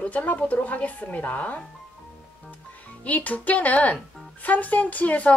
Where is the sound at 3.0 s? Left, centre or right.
Left.